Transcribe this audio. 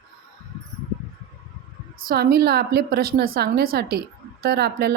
स्वामीला आपले प्रश्न सांगण्यासाठी तर आपल्याला.